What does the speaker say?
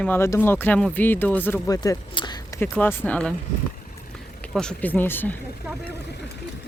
Знімала, думала окремо відео зробити. Таке класне, але хіба що пізніше.